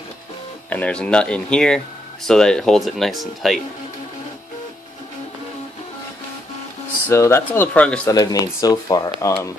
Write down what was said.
And there's a nut in here so that it holds it nice and tight. So that's all the progress that I've made so far.